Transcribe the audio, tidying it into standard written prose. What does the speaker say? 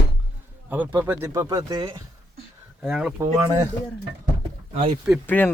അപ്പൊ ഇപ്പൊ എത്തി ഞങ്ങൾ പോവാണ്. ആ, ഇപ്പിണ്ട്.